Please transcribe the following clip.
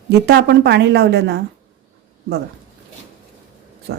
जिथं आपण पाणी लावलं ना, बघा, सॉरी.